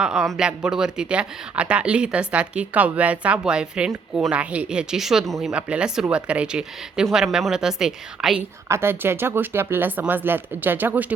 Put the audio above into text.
ब्लॅकबोर्डवरती त्या आता लिहित असतात की काव्याचा बॉयफ्रेंड कोण आहे ह्याची शोध मोहीम आपल्याला सुरुवात करायची. तेव्हा रम्या म्हणत असते, आई, आता ज्या ज्या गोष्टी आपल्याला समजल्यात, ज्या ज्या गोष्टी